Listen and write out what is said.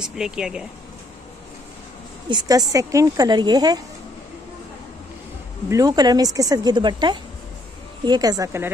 Display किया गया है। इसका सेकंड कलर ये है, ब्लू कलर में इसके साथ ये दुपट्टा है। ये कैसा कलर है?